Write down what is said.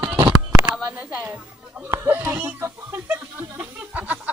Tama na, sir.